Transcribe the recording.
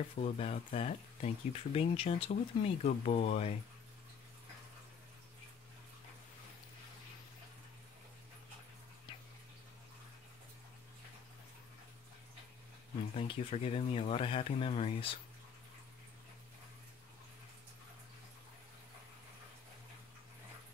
Careful about that. Thank you for being gentle with me, good boy. And thank you for giving me a lot of happy memories.